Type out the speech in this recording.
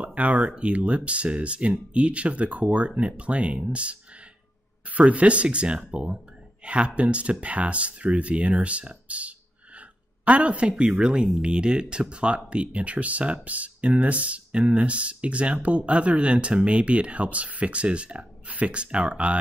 Our ellipses in each of the coordinate planes, for this example, happens to pass through the intercepts. I don't think we really needed to plot the intercepts in this example, other than to maybe it helps fix our